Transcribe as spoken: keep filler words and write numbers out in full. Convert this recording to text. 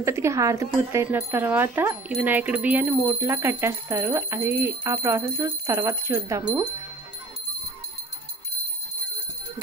గణపతికి హారతి పూర్తయిన తర్వాత ఈ వినాయకుడి బియ్యాన్ని మూటలా కట్టేస్తారు. అది ఆ ప్రాసెస్ తర్వాత చూద్దాము.